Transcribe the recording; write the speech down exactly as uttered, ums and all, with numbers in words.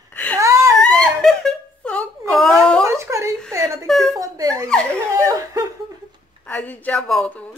Ai, Deus! Socorro! Meu tá de quarentena, tem que se foder ainda. A gente já volta. Vamos.